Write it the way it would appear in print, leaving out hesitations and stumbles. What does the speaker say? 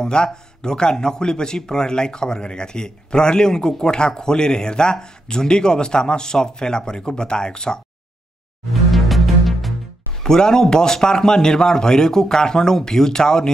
ढोका नखुलेपछि प्रहरीलाई खबर गरेका थिए। प्रहरीले उनको कोठा खोलेर हेर्दा झुन्डिएको अवस्थामा शव फेला परेको बताएको छ। पुरानो बस पार्कमा निर्माण भइरहेको काठमाडौँ भ्यू टावर।